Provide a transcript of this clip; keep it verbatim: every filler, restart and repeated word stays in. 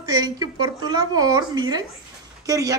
Thank you por tu labor. Miren, quería